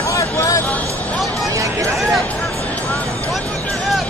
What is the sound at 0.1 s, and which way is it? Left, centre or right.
Music, left.